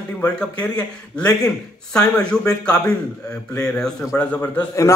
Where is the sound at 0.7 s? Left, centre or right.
Centre.